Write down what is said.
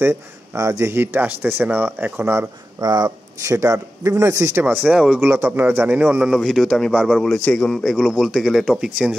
যে হিট আসতেছে না এখন আর, সেটার বিভিন্ন সিস্টেম আছে, ওইগুলো তো আপনারা জানেনই, অন্যান্য ভিডিওতে আমি বারবার বলেছি, এগুলো বলতে গেলে টপিক চেঞ্জ।